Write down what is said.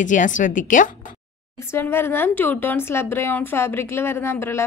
ചെയ്യാൻ ശ്രദ്ധിക്കുക. Next one വരുന്നത് to tone slub rayon ഫാബ്രിക്കിൽ വരുന്ന അംബ്രല.